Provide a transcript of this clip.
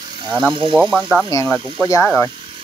504 bán 8.000 là cũng có giá rồi.